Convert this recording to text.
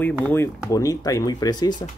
Muy, muy bonita y muy precisa.